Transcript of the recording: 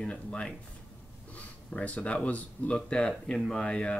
Unit length, right? So that was looked at in my